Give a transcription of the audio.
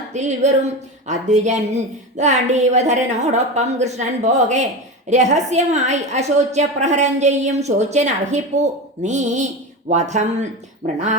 വെറും അദ്വിജൻ ഗാണ്ഡീവധരനോടൊപ്പം കൃഷ്ണൻ പോകെ രഹസ്യമായി അശോച്യപ്രഹരം ചെയ്യും ശോച്യനർഹിപ്പു നീ വധം.